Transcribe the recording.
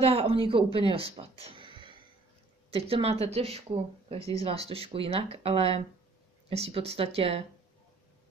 Ohníku úplně rozpad. Teď to máte trošku, každý z vás trošku jinak, ale v podstatě.